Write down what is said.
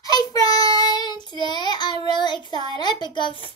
Hi friends! Today I'm really excited because